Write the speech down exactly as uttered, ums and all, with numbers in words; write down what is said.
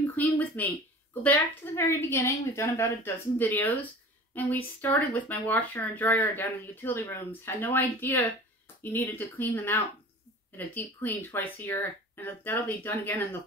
Clean with me. Go back to the very beginning. We've done about a dozen videos, and we started with my washer and dryer down in the utility rooms. Had no idea you needed to clean them out in a deep clean twice a year, and that'll be done again in the